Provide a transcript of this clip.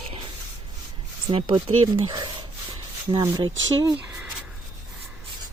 З непотрібних нам речей.